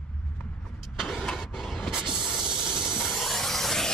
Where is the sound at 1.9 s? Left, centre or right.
Centre.